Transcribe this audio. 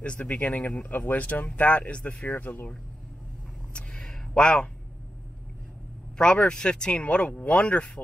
Is the beginning of wisdom. That is the fear of the Lord. Wow. Proverbs 15, what a wonderful,